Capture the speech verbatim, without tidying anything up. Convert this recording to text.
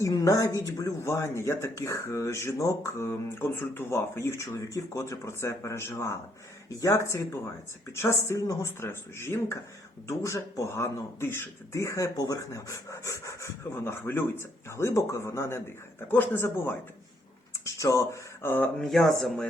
І навіть блювання. Я таких е, жінок е, консультував, їх чоловіків, котрі про це переживали. Як це відбувається? Під час сильного стресу жінка дуже погано дишить, дихає поверхнево. Вона хвилюється. Глибоко вона не дихає. Також не забувайте, що е, м'язами.